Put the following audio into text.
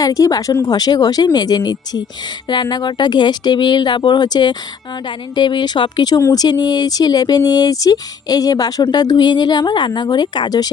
আর কি বাসন ঘষে ঘষে মেজে নিচ্ছি। রান্নাঘরটা গ্যাস টেবিল, তারপর হচ্ছে ডাইনিং টেবিল সব কিছু মুছে নিয়েছি, লেপে নিয়েছি। এই যে বাসনটা ধুয়ে নিলে আমার রান্নাঘরে কাজও।